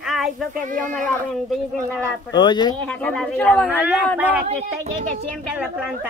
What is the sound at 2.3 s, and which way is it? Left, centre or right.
Speech, centre.